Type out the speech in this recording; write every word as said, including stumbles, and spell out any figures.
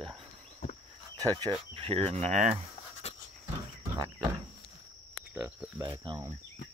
Touch up here and there, like the stuff put back on.